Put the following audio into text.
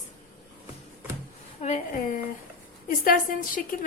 Ve isterseniz şekil.